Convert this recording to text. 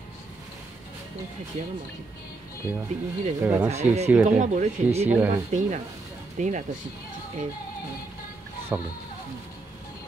菜市仔拢嘛是。对啊。甜彼个对啊，拢收收的。伊讲我无咧穿，伊讲我甜啦，甜啦，就是一个。熟了。